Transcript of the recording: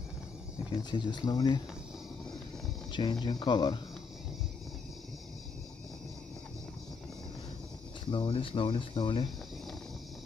You can see just slowly changing color. Slowly, slowly, slowly.